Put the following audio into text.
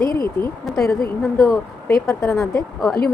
ಅದೇ ರೀತಿ ಅಂತ ಇರೋದು ಇನ್ನೊಂದು ಪೇಪರ್ ಥರನಂತೆ.